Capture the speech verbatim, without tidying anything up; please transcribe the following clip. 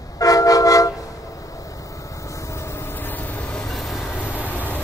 (no speech)